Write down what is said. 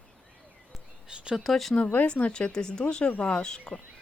Що точно визначитись дуже важко.